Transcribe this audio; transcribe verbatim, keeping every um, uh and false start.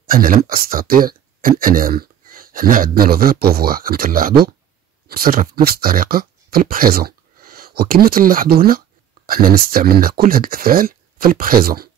أنا لم أستطيع أن أنام. هنا عندنا le verbe pouvoir كما تلاحظوا مصرف بنفس الطريقة في ال présent، وكما تلاحظوا هنا أننا استعملنا كل هاد الأفعال في ال présent.